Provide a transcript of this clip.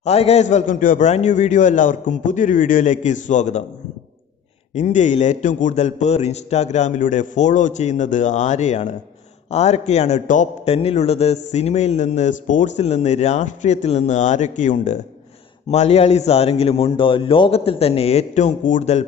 Hi guys, welcome to a brand new video. എല്ലാവർക്കും പുതിയൊരു വീഡിയോയിലേക്ക് സ്വാഗതം. ഇന്ത്യയിൽ ഏറ്റവും കൂടുതൽ പേർ ഇൻസ്റ്റാഗ്രാമിലൂടെ ഫോളോ ചെയ്യുന്നത് ആരെയാണ്? ആരൊക്കെയാണ് ടോപ്പ് 10-ലുള്ളത്? സിനിമയിൽ നിന്ന്, സ്പോർട്സിൽ നിന്ന്, രാഷ്ട്രീയത്തിൽ നിന്ന് ആരൊക്കെയുണ്ട്? മലയാളീസ് ആരെങ്കിലും ഉണ്ടോ? ലോകത്തിൽ തന്നെ ഏറ്റവും കൂടുതൽ